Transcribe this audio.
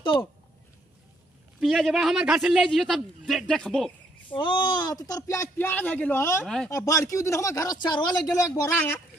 तो पियाजवा हमर घर से ले जियो तब देखबो। ओ तो तोर प्याज प्याज है गेलो। हां, आ बड़की दिन हमर घर से चरवा ले गेलो एक बोरा।